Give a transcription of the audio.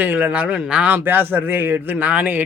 இல்லைனாலும் நான் பேசுகிறதே எடுத்து நானே.